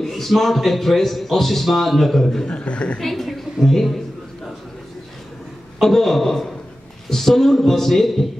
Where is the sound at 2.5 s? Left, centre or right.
Left.